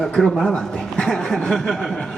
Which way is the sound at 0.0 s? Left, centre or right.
Centre.